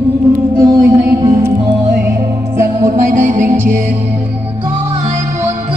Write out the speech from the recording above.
Tôi hay tự hỏi rằng một mai đây mình chết, có ai muốn.